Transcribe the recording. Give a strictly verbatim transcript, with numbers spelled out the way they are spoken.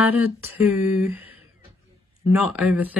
Started to not overthink.